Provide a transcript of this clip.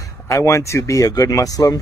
I want to be a good Muslim.